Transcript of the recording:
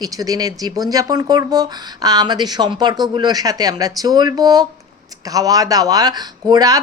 কিছুদিনের জীবনযাপন করব, আমাদের সম্পর্কগুলোর সাথে আমরা চলবো, খাওয়া দাওয়া, ঘোরা।